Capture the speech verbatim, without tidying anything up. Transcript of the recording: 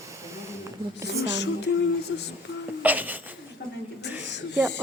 В описании. Що ти мені заспамив? Я.